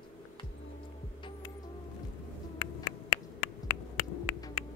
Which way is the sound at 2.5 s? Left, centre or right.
Left.